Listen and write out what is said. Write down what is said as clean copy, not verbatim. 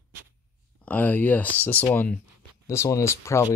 Yes, this one is probably